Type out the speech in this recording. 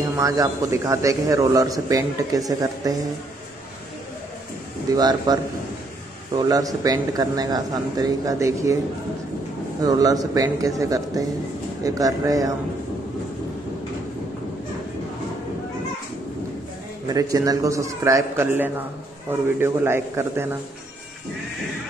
हम आज आपको दिखाते हैं कि रोलर से पेंट कैसे करते हैं। दीवार पर रोलर से पेंट करने का आसान तरीका देखिए, रोलर से पेंट कैसे करते हैं ये कर रहे हैं हम। मेरे चैनल को सब्सक्राइब कर लेना और वीडियो को लाइक कर देना।